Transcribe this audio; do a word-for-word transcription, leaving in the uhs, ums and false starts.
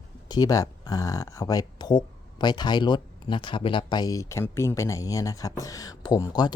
ที่แบบเอาไปพกไว้ท้ายรถนะครับ เวลาไปแคมปิ้งไปไหนเนี่ยนะครับ ผมก็